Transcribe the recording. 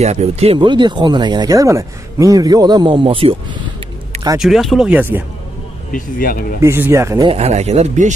Gap yo'q. Тем более dehqondan ekan, akalar, mana. Minib yurgan odam muammosi yo'q. Qancha yuryapsiz to'liq gazga? 500 ga yaqin yuradi. 500 ga yaqin, ana akalar, 5.